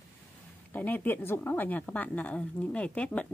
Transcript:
Cái này tiện dụng lắm cả nhà các bạn là những ngày Tết bận.